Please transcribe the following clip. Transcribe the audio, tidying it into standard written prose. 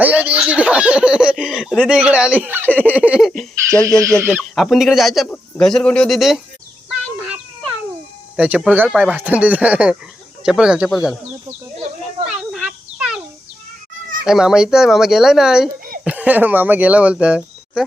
अय्यो, दीदी, दीदी इकडे आली. चल चल चल चल, आपण तिकडे जायचं. घसरगुंडी हो दीदी. त्या चप्पल घाल, पाय भाजतात तिथं. चप्पल घाल, चप्पल घाल. नाही, मामा इथं आहे. मामा गेलाय. नाही, मामा गेला बोलता.